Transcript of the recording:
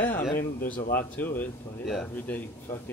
Yeah, I mean, there's a lot to it, but yeah, every day fucking.